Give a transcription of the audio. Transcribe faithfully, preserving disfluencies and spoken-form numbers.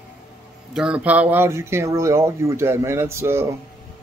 During the power outage, you can't really argue with that, man. That's uh,